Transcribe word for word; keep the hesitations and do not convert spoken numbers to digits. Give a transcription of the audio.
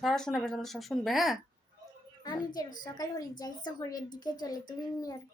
সরা শোনাবে, তোমরা সব শুনবে, হ্যাঁ। আমি যেন সকাল হলে যাই শহরের দিকে চলে, তুমি।